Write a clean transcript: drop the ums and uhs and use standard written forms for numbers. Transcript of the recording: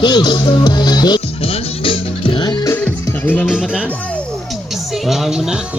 Go! Go! Come on. Yan. Takulan mo mata. Hawakan mo na.